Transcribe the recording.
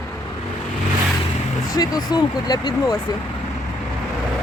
Зшиту сумку для підносів.